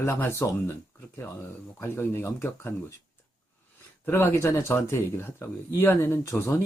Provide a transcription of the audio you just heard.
관람할 수 없는 그렇게 관리가 굉장히 엄격한 곳입니다. 들어가기 전에 저한테 얘기를 하더라고요. 이 안에는 조선이